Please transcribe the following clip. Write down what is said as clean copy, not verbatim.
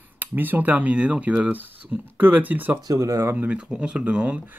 Mission terminée, donc que va-t-il sortir de la rame de métro? On se le demande.